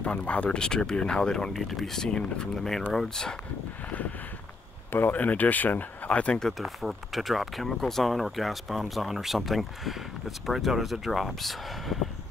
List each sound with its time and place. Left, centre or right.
0.0 s speech: centre
4.9 s speech: left
6.4 s speech: centre